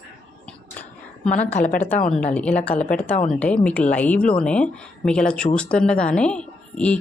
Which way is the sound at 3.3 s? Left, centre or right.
Centre.